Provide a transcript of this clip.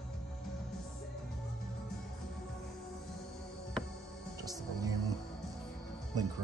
Just the volume, link.